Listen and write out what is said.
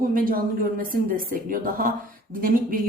Ve canlı görünmesini destekliyor. Daha dinamik bir